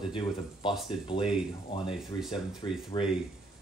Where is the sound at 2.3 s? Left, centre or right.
Centre.